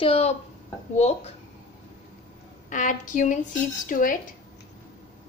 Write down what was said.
The wok, add cumin seeds to it.